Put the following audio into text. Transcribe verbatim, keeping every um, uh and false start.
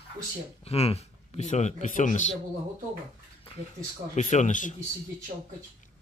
Усім. М, Пусьо- Для того, щоб Пусьониш. я була готова, як ти скажеш, Пусьониш. тоді сидіть чавкать.